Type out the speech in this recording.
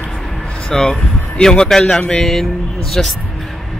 So, yung hotel namin is just